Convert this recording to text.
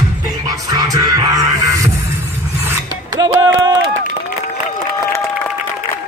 Brawo!